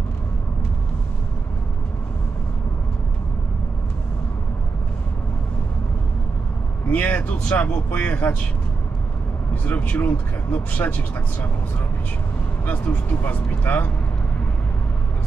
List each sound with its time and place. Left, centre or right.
6.9 s speech: left
9.5 s speech: left
12.6 s speech: left